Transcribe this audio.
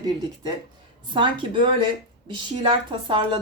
Birlikte sanki böyle bir şeyler tasarladığınız.